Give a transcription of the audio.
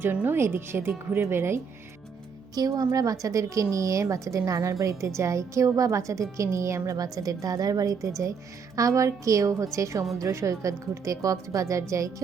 জন্য এদিক সেদিক ঘুরে বেড়াই। কেউ আমরা বাচ্চাদেরকে নিয়ে বাচ্চাদের নানার বাড়িতে যাই, কেউ বা বাচ্চাদেরকে নিয়ে আমরা বাচ্চাদের দাদার বাড়িতে যাই, আবার কেউ হচ্ছে সমুদ্র সৈকত ঘুরতে কক্সবাজার যাই।